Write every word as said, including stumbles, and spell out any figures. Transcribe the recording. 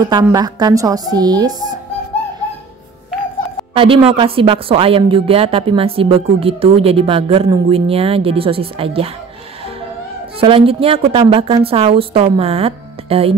Tambahkan sosis. Tadi mau kasih bakso ayam juga, tapi masih beku gitu, jadi mager nungguinnya, jadi sosis aja. Selanjutnya aku tambahkan saus tomat. Eh, ini.